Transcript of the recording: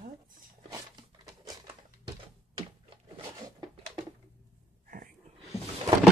All right.